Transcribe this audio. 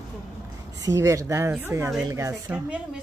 Sí, ¿verdad? Se adelgazó.